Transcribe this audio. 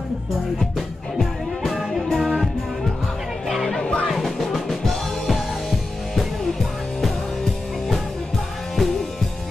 Fight. Na na na na na na. We're all gonna get in a fight. So go away. You got some. I got my body.